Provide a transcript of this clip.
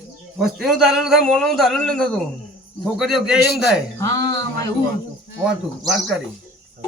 વસ્તીનું ધારણ થાય, મોણાનું ધારણ નહીં થતું. છોકરીઓ કે એમ થાય. હા, માં એવું. વાત કરી.